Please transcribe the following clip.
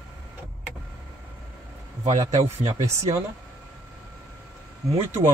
Vai até o fim a persiana. Muito